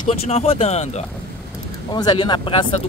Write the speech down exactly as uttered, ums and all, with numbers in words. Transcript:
Continuar rodando, ó. Vamos ali na Praça do